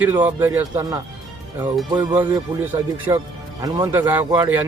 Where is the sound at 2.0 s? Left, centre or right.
Centre.